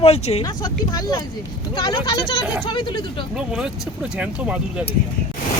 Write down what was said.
বলছে। না সত্যি ভালো লাগছে। কালো কালো, চলো ছবি তুলি দুটো। পুরো মনে হচ্ছে পুরো জ্যান্ত মা দুর্গা দেখলাম।